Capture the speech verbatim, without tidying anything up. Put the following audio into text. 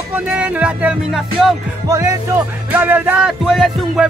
Poner en la terminación. Por eso, la verdad, tú eres un huevón.